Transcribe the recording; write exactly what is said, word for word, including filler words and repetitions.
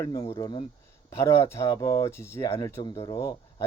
설명으로는 바로잡아지지 않을 정도로.